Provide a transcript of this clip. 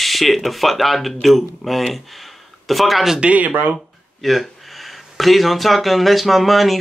Shit, the fuck I do, man. The fuck I just did, bro. Yeah. Please don't talk unless my money.